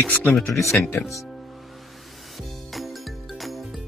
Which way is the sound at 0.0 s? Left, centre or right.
Left.